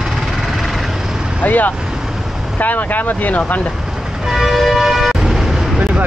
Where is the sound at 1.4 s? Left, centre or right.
Left.